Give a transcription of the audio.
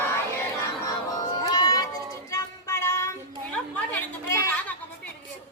திருச்சிற்றம்பலம்.